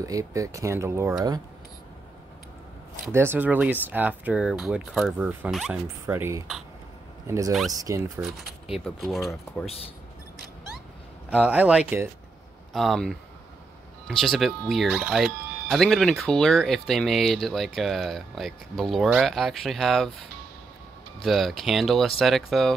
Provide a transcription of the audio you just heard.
8-Bit Candelora. This was released after Woodcarver Funtime Freddy, and is a skin for 8-Bit Ballora, of course. I like it. It's just a bit weird. I think it would have been cooler if they made like Ballora actually have the candle aesthetic though.